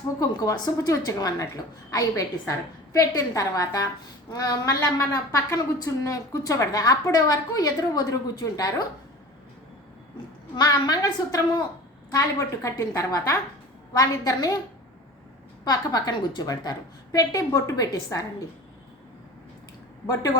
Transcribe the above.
కుంకుమ శుభసూచకం అన్నట్లు అవి పెట్టిస్తారు. పెట్టిన తర్వాత మళ్ళీ మన పక్కన కూర్చోబెడతారు. అప్పటి వరకు ఎదురు బొదురు కూర్చుంటారు. మా మంగళసూత్రము తాళిబొట్టు కట్టిన తర్వాత వాళ్ళిద్దరిని పక్క పక్కన కూర్చోబెడతారు. పెట్టి బొట్టు పెట్టిస్తారండి. బొట్టు.